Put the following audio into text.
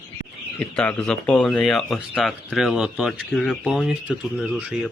І так, заповнив я ось так три лоточки вже повністю. Тут внизу ще є.